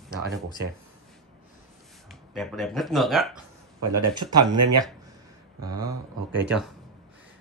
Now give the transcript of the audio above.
Đó, anh em cùng xem. Đẹp đẹp ngất ngưỡng á, phải là đẹp xuất thần anh em nha. Đó, ok chưa?